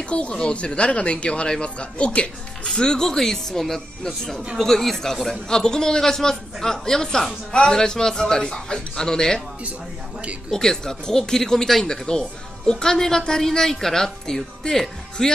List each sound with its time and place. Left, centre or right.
0.0 s speech: left
10.5 s speech: centre